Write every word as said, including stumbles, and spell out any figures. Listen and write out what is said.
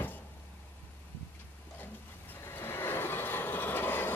(no speech)